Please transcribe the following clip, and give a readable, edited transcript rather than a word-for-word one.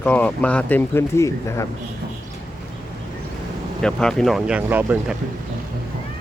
ก็มาเต็มพื้นที่นะครับ เดี๋ยวพาพี่น้องอย่างรอเบิ่งครับ